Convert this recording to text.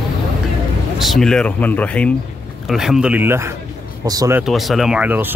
Bismillahirrahmanirrahim. Alhamdulillah. Wassalatu wassalamu ala.